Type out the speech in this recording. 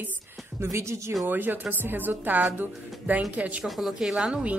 No vídeo de hoje eu trouxe o resultado da enquete que eu coloquei lá no